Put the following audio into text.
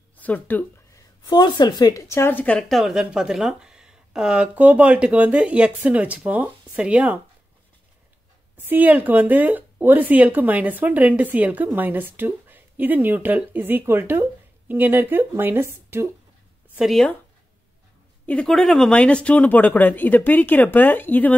So 2 4 sulphate charge கரெக்டாக வருதான்னு பார்த்துடலாம். கோபால்ட்டுக்கு வந்து எக்ஸ்ன்னு வச்சுப்போம், சரியா? சிஎல்க்கு வந்து ஒரு சிஎல்க்கு -1, ரெண்டு சிஎல்க்கு -2. இது neutral is equal to இங்கே என்ன இருக்குது? -2, சரியா? இது கூட நம்ம -2ன்னு போடக்கூடாது. இதை பிரிக்கிறப்ப இது.